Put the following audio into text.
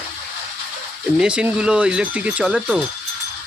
মেশিনগুলো ইলেকট্রিকে চলে তো?